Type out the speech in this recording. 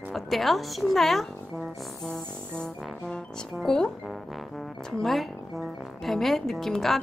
어때요? 쉽나요? 쉽고 정말 뱀의 느낌과.